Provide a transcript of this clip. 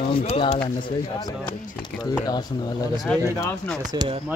क्या हाल है अनस भाई? ठीक है, ठीक, आप सुनाओ, अल्लाह का शुक्र। आप सुनाओ। कैसे हो यार?